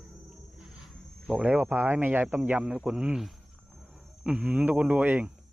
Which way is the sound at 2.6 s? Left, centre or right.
Centre.